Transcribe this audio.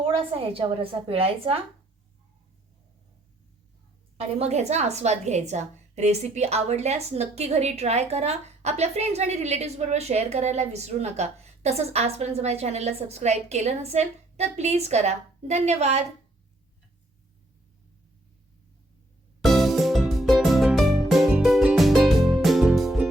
थोडासा ह्याच्यावर असा पिळायचा आणि मग ह्याचा आस्वाद घ्यायचा. रेसिपी आवडल्यास नक्की घरी ट्राय करा. आपल्या फ्रेंड्स आणि रिलेटिव्सबरोबर शेअर करायला विसरू नका. तसंच आजपर्यंत माझ्या चॅनलला सबस्क्राईब केलं नसेल तर प्लीज करा. धन्यवाद.